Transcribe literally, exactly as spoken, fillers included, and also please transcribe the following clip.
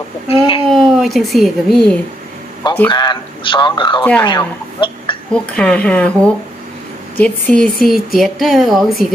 โอ้ยจังสี่ก็มี หกห้าสองก็เขา จ้า เดียว หกห้าห้าหกเจ็ดสี่สี่เจ็ดเด้อออกสี่。